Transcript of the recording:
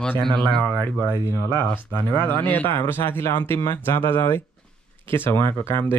च्यानललाई अगाडि बढाइदिनु होला। हस्, धन्यवाद। अनि यता हाम्रो साथीलाई अन्तिममा जाँदा जाँदै के छ उहाँको काम?